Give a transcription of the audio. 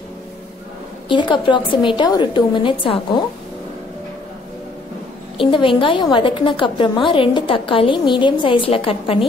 இதுக்கு அப்ராக்சிமேட்டாக ஒரு 2 மினிட்ஸ் ஆகும். இந்த வெங்காயம் வதக்குனதுக்கப்புறமா 2 தக்காளி மீடியம் சைஸில் கட் பண்ணி